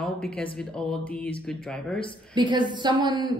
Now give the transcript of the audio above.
Because with all these good drivers. Because someone